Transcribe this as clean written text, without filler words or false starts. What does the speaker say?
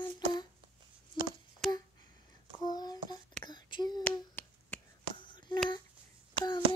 Not, I got you. Not.